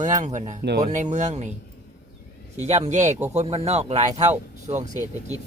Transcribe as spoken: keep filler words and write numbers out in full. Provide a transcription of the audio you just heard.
มืองเพิ่นน่ะ โดย คนในเมืองนี่ สิย่ำแย่กว่าคนบ้านนอกหลายเท่าช่วงเศรษฐกิจ